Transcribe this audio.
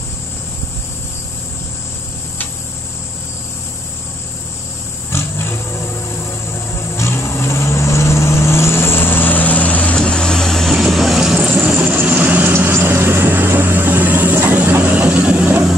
(no speech)